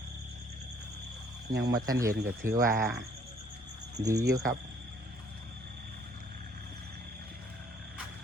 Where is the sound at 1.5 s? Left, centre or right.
Right.